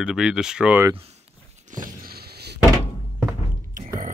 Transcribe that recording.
To be destroyed.